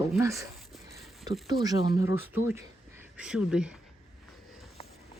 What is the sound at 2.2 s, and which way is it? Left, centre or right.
Speech, centre.